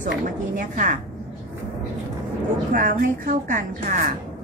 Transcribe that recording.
สมเมื่อกี้เนี้ยค่ะ คลุกเคล้าให้เข้ากันค่ะ